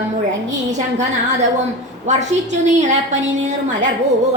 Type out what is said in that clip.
മുഴങ്ങി ശംഖനാദവും വർഷിച്ചു നീളപ്പനി നീർമലർപൂവുകൾ.